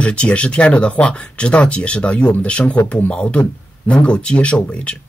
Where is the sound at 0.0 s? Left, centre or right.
Left.